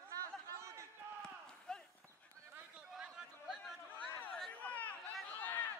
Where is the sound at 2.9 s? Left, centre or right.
Centre.